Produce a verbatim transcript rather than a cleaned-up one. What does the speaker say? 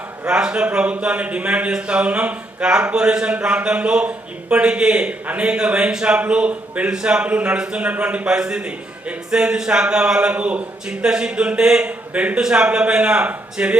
రాష్ట్ర ప్రభుత్వాన్ని డిమాండ్ చేస్తా ఉన్నాం. కార్పొరేషన్ ప్రాంతంలో ఇప్పటికే అనేక వైన్ షాపులు, బెల్ట్ షాపులు నడుస్తున్నటువంటి పరిస్థితి. ఎక్సైజ్ శాఖ వాళ్లకు చిత్తశుద్ధి ఉంటే బెల్ట్ షాపుల పైన చర్య.